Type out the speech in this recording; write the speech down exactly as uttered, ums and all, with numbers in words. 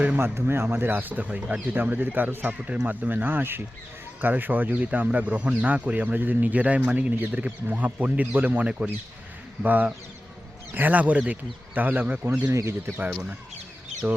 এর মাধ্যমে আমাদের আসতে হয়। আর যদি আমরা যদি কারো সাপোর্টের মাধ্যমে না আসি, কারো সহযোগিতা আমরা গ্রহণ না করি, আমরা যদি নিজেরাই মানে নিজেদেরকে মহাপণ্ডিত বলে মনে করি বা হেলা করে দেখি, তাহলে আমরা কোনো দিনও এগিয়ে যেতে পারবো না। তো।